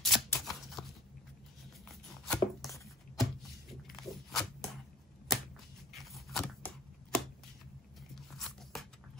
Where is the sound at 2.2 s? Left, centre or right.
Centre.